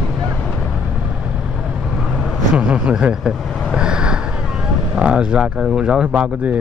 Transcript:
A jaca, já os bagos de